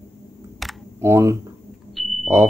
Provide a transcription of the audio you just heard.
On, off.